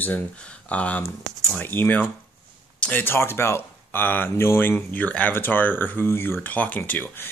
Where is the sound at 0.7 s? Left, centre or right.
Centre.